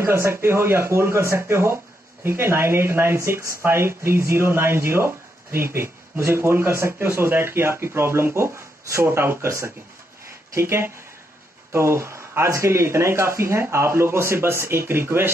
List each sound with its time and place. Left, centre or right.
0.0 s speech: right
3.3 s speech: right
3.6 s speech: right
8.4 s speech: right
9.0 s speech: right
10.5 s speech: right